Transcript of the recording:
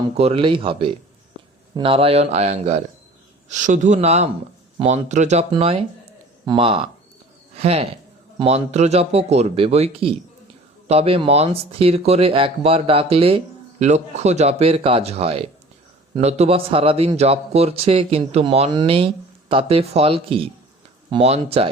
করলেই হবে। নারায়ণ আয়াঙ্গার, শুধু নাম, মন্ত্রজপ নয়? মা, হ্যাঁ, মন্ত্রজপও করবে বই কি, তবে মন স্থির করে একবার ডাকলে লক্ষ জপের কাজ হয়। নতুবা সারাদিন জপ করছে কিন্তু মন নেই, তাতে ফল কি? মন চাই।